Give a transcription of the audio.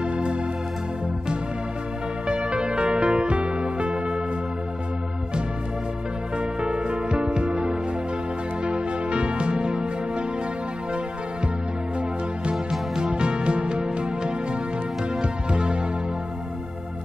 (no speech)